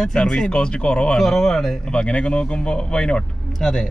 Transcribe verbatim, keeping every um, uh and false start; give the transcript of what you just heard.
Service cost കുറവാണ്. കുറവാണ്. അപ്പൊ അങ്ങനെയൊക്കെ നോക്കുമ്പോ why not? അതെ.